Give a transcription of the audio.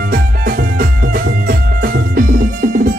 (no speech)